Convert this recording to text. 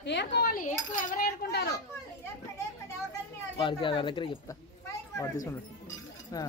ఏరుకోవాలి, ఎక్కువ ఎవరు ఏరుకుంటారు? వాడికి వాడి దగ్గర చెప్తా, వాడు తీసుకుంటాడు.